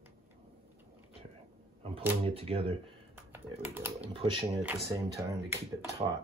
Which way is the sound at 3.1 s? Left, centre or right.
Centre.